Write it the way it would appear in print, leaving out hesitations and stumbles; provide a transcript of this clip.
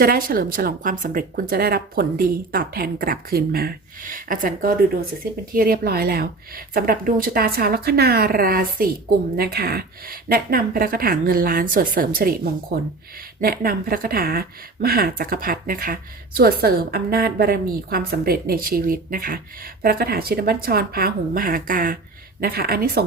จะได้เฉลิมฉลองความสำเร็จคุณจะได้รับผลดีตอบแทนกลับคืนมา อาจารย์ก็ดูดวงเสร็จสิ้นเป็นที่เรียบร้อยแล้วสำหรับดวงชะตาชาวลัคนาราศีกุมนะคะ แนะนำพระคาถาเงินล้านสวดเสริมสิริมงคล แนะนำพระคาถามหาจักรพรรดินะคะ สวดเสริมอำนาจบารมีความสำเร็จในชีวิตนะคะ พระคาถาชินบัญชรพาหุงมหากานะคะอานิสงส์